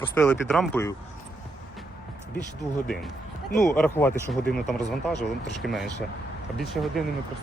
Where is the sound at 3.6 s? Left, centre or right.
Centre.